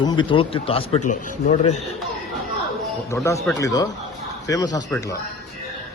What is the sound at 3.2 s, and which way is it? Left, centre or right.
A man's voice, centre.